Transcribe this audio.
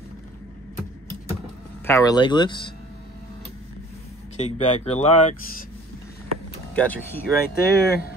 Power leg lifts. Kick back, relax. Got your heat right there.